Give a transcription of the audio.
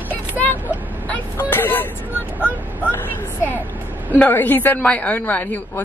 Is that what I thought that's what Henri said? No, he said my own ride. He